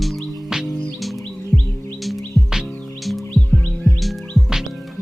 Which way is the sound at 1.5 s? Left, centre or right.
Left.